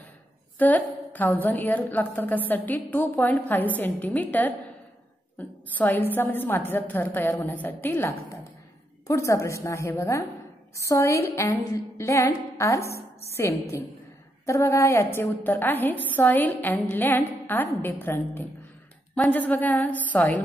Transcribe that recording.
तर 1000 इयर लागतात कशासाठी? 2.5 सेंटीमीटर सॉइलचा म्हणजे मातीचा थर तयार होण्यासाठी लागतात. पुढचा प्रश्न आहे बघा, soil and land are same thing. तर बघा, याचे उत्तर आहे soil and land are different thing. म्हणजेच बघा, सॉइल.